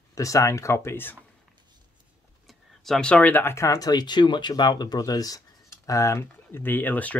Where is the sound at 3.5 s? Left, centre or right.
Left.